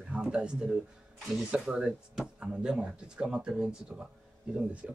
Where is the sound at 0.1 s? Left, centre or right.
Centre.